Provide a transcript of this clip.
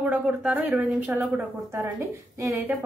కూడా కుడతారు, 20 నిమిషాల్లో కూడా కుడతారండి. నేనైతే